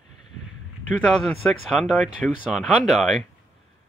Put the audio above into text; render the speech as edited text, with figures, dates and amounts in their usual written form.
2006 Hyundai Tucson. Hyundai?